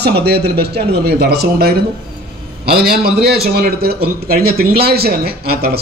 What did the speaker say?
അദ്ദേഹത്തിന് bus stand നിർമ്മിക്കാൻ തടസ്സമുണ്ടായിരുന്നു. അത് ഞാൻ മന്ത്രിയായ ചുമതലയെടുത്ത് കഴിഞ്ഞ തിങ്കളാഴ്ച തന്നെ ആ തടസ്സം.